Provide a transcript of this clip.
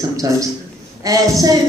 Sometimes. So.